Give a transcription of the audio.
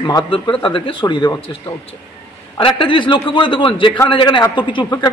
মারধর করে তাদেরকে সরিয়ে দেওয়ার চেষ্টা হচ্ছে। আর একটা জিনিস লক্ষ্য করে দেখুন, যেখানে যেখানে এত কিছু উপেক্ষা।